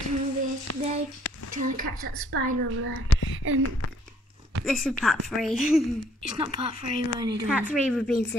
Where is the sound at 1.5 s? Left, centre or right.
Right.